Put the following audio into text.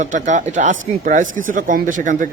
টাকা। এটা asking price, কিছুটা কম বেশি এখান থেকে।